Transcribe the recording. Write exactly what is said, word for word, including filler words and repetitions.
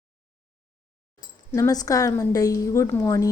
नमस्कार मंडळी, good morning.